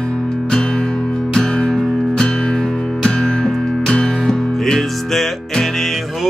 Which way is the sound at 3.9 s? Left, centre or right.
Centre.